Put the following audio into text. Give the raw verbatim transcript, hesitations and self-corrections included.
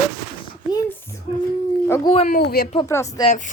Więc mm, Ogółem mówię, po prostu.